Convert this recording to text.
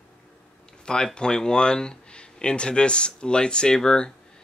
5.1 into this lightsaber.